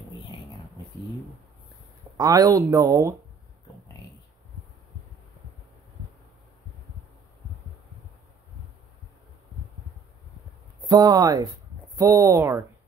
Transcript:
Can we hang out with you? I don't know. Go away. 5, 4.